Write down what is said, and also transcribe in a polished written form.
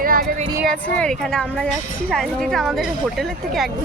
এরা আগে বেরিয়ে গেছে, আর এখানে আমরা যাচ্ছি। সায়েন্স সিটিটা আমাদের হোটেলের থেকে 1।